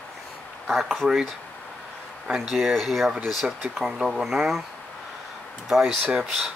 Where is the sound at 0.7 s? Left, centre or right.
Centre.